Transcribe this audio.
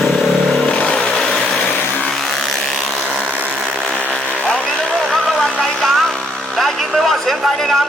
ออกดีทั้งคู่ครับระหว่างไก่จ๋าได้ยินไหมว่าเสียงไก่ในนาม